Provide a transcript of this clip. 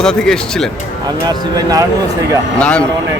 কোথা থেকে এসেছিলেন? আমি আসছি ভাই নারায়ণগঞ্জ থেকে। অনেক।